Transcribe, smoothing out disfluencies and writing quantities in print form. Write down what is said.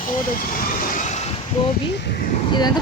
Board வச்சுருக்காங்க. கோபி. இது வந்து.